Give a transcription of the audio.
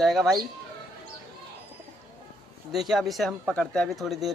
जाएगा भाई। देखिए अब इसे हम पकड़ते हैं अभी थोड़ी देर।